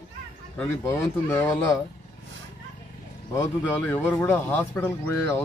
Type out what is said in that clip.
కానీ భగవంతుని దయ వల్ల ఎవరు కూడా హాస్పిటల్కి పోయే.